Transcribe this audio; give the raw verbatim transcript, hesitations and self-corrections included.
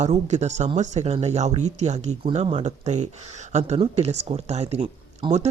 ಆರೋಗ್ಯದ ಸಮಸ್ಯೆಗಳನ್ನು ಯಾವ ರೀತಿಯಾಗಿ ಗುಣ ಮಾಡುತ್ತೆ ಅಂತಲೂ ತಿಳಿಸ್ಕೊಡ್ತಾ ಇದ್ದೀನಿ. ಮೊದಲ.